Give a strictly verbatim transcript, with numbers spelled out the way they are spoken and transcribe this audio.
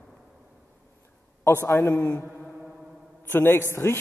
Aus einem zunächst